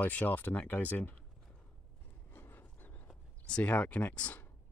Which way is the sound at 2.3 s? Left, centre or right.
Left.